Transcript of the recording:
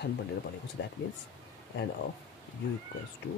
भनेर भनेको छ। That means N of U equals to।